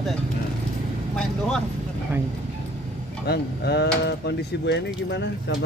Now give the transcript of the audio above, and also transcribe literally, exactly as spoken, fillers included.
Main doang. Bang, eh, kondisi Bu Eni gimana? Kabar?